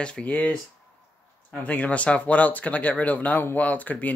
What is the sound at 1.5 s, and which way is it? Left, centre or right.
Speech, left.